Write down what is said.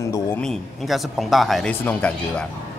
罗蜜，应该是彭大海类似那种感觉吧。